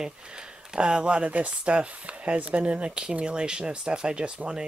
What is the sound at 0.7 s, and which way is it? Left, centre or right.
Speech, centre.